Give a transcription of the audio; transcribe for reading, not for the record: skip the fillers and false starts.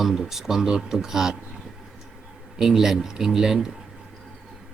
স্কন্ধ অর্থ ঘাড়। England, England.